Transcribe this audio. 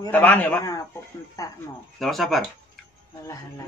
Tak pangan ya, Mak. Ngapuk entekno. Nggak sabar. Alah alah.